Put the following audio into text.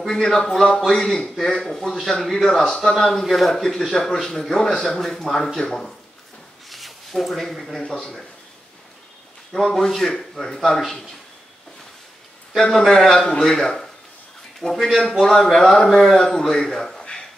Opinion पोला पयलीं ते opposition leader आसतना आमी गेल्यार कितलेशे प्रश्न घेवन एसेंब्लीक मांडचे म्हणून, कोंकणी बिकणी कसले किंवा गोंयचे हिता विशींचे, तेन्ना मेळ्ळ्यात, उलयल्यात. ओपिनियन पोला वेळार मेळ्ळ्यात, उलयल्यात.